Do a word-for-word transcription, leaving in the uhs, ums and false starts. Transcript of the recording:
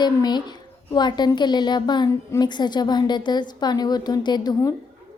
मी वाटण केलेल्या भांड मिक्सरच्या भांड्यातच पाणी ओतून ते धुवून.